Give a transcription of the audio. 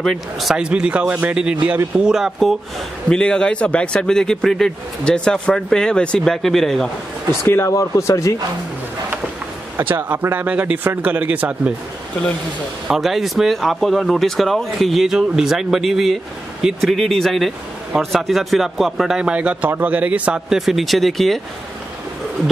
Size भी लिखा हुआ है, मेड इन इंडिया भी पूरा आपको मिलेगा गाइस। और बैक साइड में देखिए प्रिंटेड जैसा फ्रंट पे है वैसे ही बैक में भी रहेगा। इसके अलावा और कुछ सर जी? अच्छा, अपना टाइम आएगा डिफरेंट कलर के साथ में, कलर के साथ। और गाइस इसमें आपको थोड़ा नोटिस कराओ कि ये जो डिज़ाइन बनी हुई है ये 3D design है। और साथ ही साथ फिर आपको अपना टाइम आएगा थॉट वगैरह के साथ में। फिर नीचे देखिए।